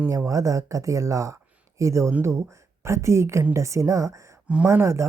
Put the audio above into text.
ಸಾಮಾನ್ಯವಾದ ಕಥೆಯಲ್ಲ, ಇದೊಂದು ಪ್ರತಿ ಗಂಡಸಿನ ಮನದ.